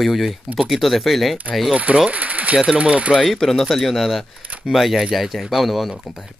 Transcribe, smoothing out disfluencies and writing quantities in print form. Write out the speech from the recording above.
Uy, uy, uy, un poquito de fail, ¿eh? Ahí, modo pro, sí hace lo modo pro ahí, pero no salió nada. Ay, ay, ay, ay. Vámonos, vámonos, compadre.